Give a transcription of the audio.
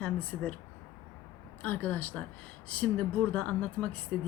Kendisidir. Arkadaşlar, şimdi burada anlatmak istediğim